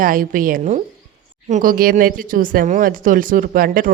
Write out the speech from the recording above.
ఆగిపోయాను. ఇంకో గేదెని అయితే చూసాము. అది తొలిసూరు అంటే.